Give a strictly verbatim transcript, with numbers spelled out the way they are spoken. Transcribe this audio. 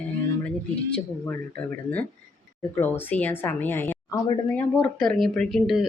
നമ്മളിനി തിരിച്ചു പോവുകയാണ് കേട്ടോ ഇവിടുന്ന്. ഇത് ക്ലോസ് ചെയ്യാൻ സമയമായി. അവിടുന്ന് ഞാൻ പുറത്തിറങ്ങിയപ്പോഴേക്കുണ്ട്.